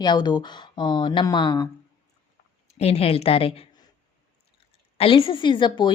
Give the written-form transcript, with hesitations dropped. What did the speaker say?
ಯಾವುದು ನಮ್ಮ ಏನು ಹೇಳ್ತಾರೆ, Ulysses is a poem.